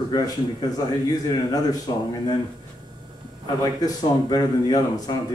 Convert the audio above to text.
Progression because I had used it in another song, and then I like this song better than the other one, so I don't